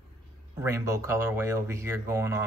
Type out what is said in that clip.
Rainbow colorway over here going on.